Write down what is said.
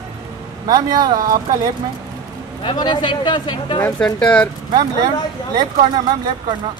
Ma'am यहाँ आपका left में। Ma'am on centre, centre. Ma'am centre. Ma'am left, left corner, ma'am left corner.